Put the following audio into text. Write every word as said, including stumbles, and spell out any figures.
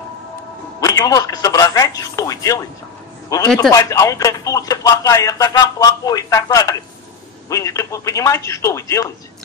Вы немножко соображаете, что вы делаете? Вы выступаете, Это... а он говорит, Турция плохая, Эрдоган плохой и так далее. Вы, вы понимаете, что вы делаете?